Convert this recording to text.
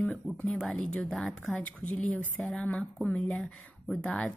में उठने वाली जो दांत खाज खुजली है उससे आराम आपको मिल जाएगा। और दांत।